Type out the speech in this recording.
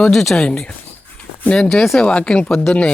రోజు చేయండి. నేను చేసే వాకింగ్ పొద్దున్నే.